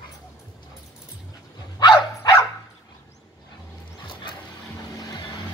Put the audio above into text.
(no speech)